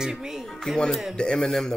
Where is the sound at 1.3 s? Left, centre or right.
Centre.